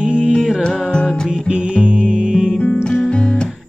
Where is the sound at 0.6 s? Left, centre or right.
Left.